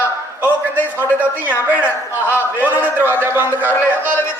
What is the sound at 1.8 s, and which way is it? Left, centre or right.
Speech, left.